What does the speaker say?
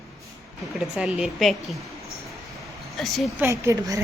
इकडे चालली आहे पॅकिंग, असे पॅकेट भरा.